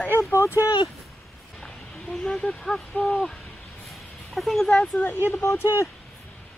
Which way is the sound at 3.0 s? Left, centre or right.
Centre.